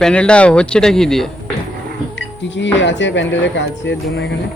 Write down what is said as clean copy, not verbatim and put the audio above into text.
প্যান্ডেলটা হচ্ছেটা কি দিয়ে? কি কি আছে প্যান্ডেলের কাজের জন্য এখানে?